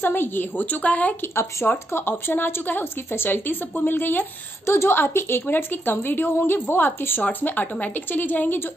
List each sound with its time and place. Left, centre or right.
0.0 s a woman's voice: left
1.3 s a woman's voice: left